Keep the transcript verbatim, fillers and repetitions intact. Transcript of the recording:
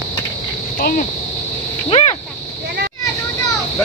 Yeah.